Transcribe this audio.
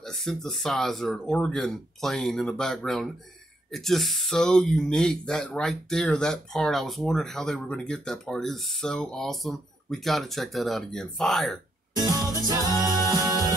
A synthesizer, an organ playing in the background. It's just so unique. That right there, that part, I was wondering how they were going to get that part. It is so awesome. We got to check that out again. Fire! All the time.